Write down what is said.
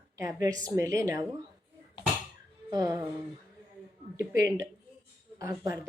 Tablets ಮೇಲೆ ನಾವು depend ಆಗಬಾರ್ದು.